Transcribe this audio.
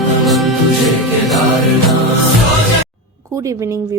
Good evening.